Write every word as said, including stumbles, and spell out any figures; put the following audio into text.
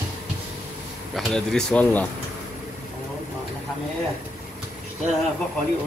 أحلى إدريس والله. والله. İşte bu hali.